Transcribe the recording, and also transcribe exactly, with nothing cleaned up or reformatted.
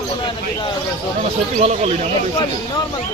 না না, সত্যি ভালো কোয়ালিটি, আমরা দেখছি।